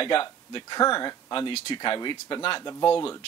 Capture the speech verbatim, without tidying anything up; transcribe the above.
I got the current on these two Kaiweets, but not the voltage.